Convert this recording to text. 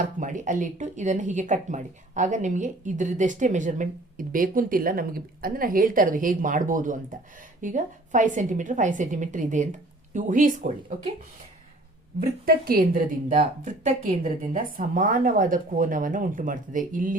Mark ಮಾಡಿ, ಅಲ್ಲಿಟ್ಟು ಇದನ್ನು ಹೀಗೆ ಕಟ್ ಮಾಡಿ. ಆಗ ನಿಮಗೆ ಇದ್ರದ್ದೆಷ್ಟೇ ಮೆಜರ್ಮೆಂಟ್ ಇದು ಬೇಕು ಅಂತಿಲ್ಲ ನಮಗೆ, ಅಂದರೆ ನಾನು ಹೇಳ್ತಾ ಇರೋದು ಹೇಗೆ ಮಾಡ್ಬೋದು ಅಂತ. ಈಗ 5 ಸೆಂಟಿಮೀಟರ್ 5 ಸೆಂಟಿಮೀಟರ್ ಇದೆ ಅಂತ ಊಹಿಸ್ಕೊಳ್ಳಿ. ಓಕೆ, ವೃತ್ತ ಕೇಂದ್ರದಿಂದ ಸಮಾನವಾದ ಕೋನವನ್ನು ಉಂಟು ಮಾಡ್ತದೆ. ಇಲ್ಲಿ.